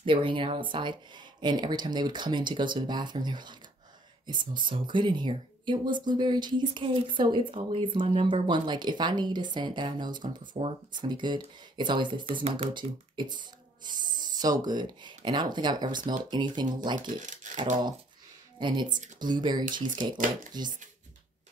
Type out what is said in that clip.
They were hanging out outside, and every time they would come in to go to the bathroom, they were like, it smells so good in here. It was blueberry cheesecake. So it's always my number one. Like if I need a scent that I know is going to perform, it's going to be good, it's always this. This is my go-to. It's so good. And I don't think I've ever smelled anything like it at all. And it's blueberry cheesecake. Like just